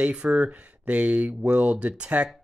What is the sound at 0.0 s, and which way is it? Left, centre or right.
Speech, right.